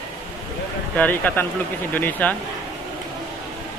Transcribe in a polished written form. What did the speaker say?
Dari Ikatan Pelukis Indonesia.